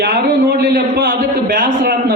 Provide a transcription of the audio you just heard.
ಯಾರೂ ನೋಡ್ಲಿಲ್ಲಪ್ಪ, ಅದಕ್ಕೆ ಬ್ಯಾಸರ ಆತ್.